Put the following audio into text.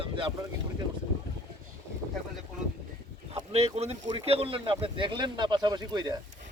যে আপনারা কি পরীক্ষা করছেন? আপনি কোনোদিন পরীক্ষা করলেন না, আপনি দেখলেন না পাশাপাশি কইরা।